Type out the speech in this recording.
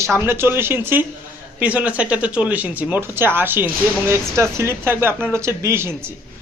সামনে 40 ইঞ্চি, পিছনের সাইডটাতে 40 ইঞ্চি, মোট হচ্ছে 80 ইঞ্চি এবং এক্সট্রা স্লিপ থাকবে আপনার হচ্ছে 20 ইঞ্চি।